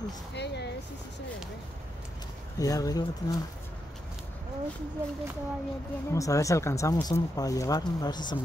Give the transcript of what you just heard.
Ella ese sí se ve. Allá arriba tiene. Oh, sí, cierto, todavía tiene. Vamos a ver si alcanzamos uno para llevar, a ver si se